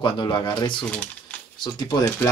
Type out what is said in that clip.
Cuando lo agarré su tipo de